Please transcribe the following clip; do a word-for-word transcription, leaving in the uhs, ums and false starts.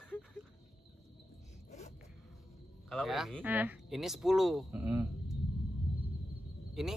Ya. Kalau ini Ini sepuluh. Mm-mm. Ini.